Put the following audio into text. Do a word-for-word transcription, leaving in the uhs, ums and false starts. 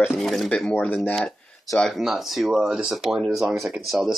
And even a bit more than that. So I'm not too uh, disappointed as long as I can sell this.